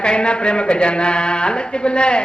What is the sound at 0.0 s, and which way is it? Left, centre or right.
A man's voice, left.